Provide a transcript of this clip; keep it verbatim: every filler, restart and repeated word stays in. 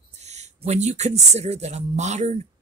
When you consider that a modern